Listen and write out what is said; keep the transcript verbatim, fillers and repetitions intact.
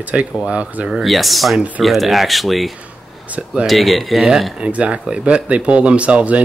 Take a while because they're very fine Yes, you have to threaded. actually Sit there. dig it. Yeah. Yeah, exactly. But they pull themselves in.